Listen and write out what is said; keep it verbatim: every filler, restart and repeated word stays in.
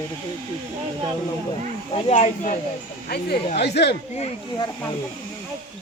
আইছেন?